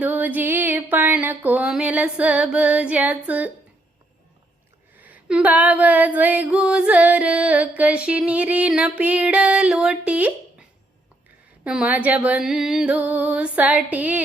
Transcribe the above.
तुझी पान कोमेल सबज्याच. बावजय गुजर कशी निरीन पीड लोटी, माझ्या बंधूसाठी.